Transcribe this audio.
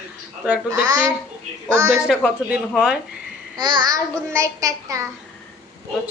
তো একটু দেখি অভ্যেসটা কতদিন হয়। আর good night, tata. তো।